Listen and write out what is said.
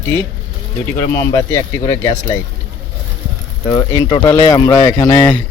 দুটি করে মোমবাতি, একটি করে গ্যাস লাইট। তো ইন টোটালে আমরা এখানে